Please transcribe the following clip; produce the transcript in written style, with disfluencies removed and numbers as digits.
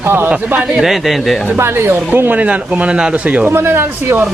Oo, si Bali. Hindi. Si Bali Yorme. Kung mananalo si Yorme. Kung mananalo si Yorme.